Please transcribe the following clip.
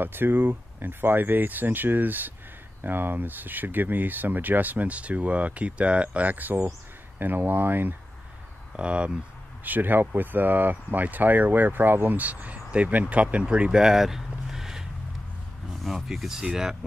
2 5/8 inches. This should give me some adjustments to keep that axle in a line. Should help with my tire wear problems. They've been cupping pretty bad. I don't know if you can see that.